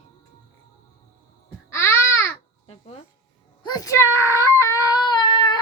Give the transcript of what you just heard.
আ। তারপর?